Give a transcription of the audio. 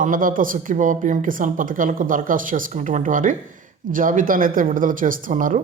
Annadata Sukhibhava, PM Kisan పథకాలకు దరఖాస్తు చేసుకున్నటువంటి వారి జాబితానైతే విడుదల చేస్తున్నారు.